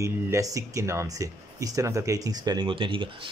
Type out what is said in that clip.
LASIK के नाम से, इस तरह करके I think spelling होते हैं, ठीक है।